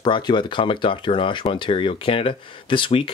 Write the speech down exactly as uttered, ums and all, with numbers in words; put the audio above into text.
Brought to you by the Comic Doctor in Oshawa, Ontario, Canada. This week,